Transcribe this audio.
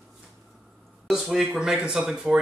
This week we're making something for